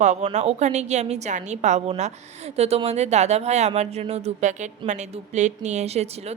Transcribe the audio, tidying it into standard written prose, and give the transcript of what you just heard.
পাবো না, ওখানে গিয়ে আমি জানি পাবো না। তো তোমাদের দাদা ভাই আমার জন্য দু প্যাকেট মানে দু প্লেট নিয়ে এসেছিলো।